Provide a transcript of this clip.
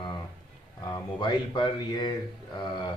Mobile पर ये।